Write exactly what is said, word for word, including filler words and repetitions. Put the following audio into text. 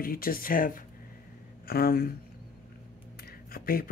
You just have um, a paper.